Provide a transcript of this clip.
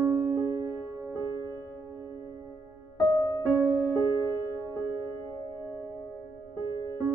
(no speech)